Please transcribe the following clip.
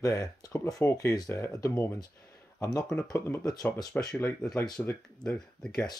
There, a couple of 4Ks there at the moment. I'm not going to put them at the top, especially like the likes of the guest.